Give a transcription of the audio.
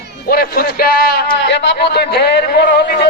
ওরে ফুচকা, এ বাবু তুই ঢের বড় হলি।